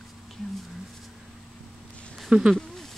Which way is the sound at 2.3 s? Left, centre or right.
Right.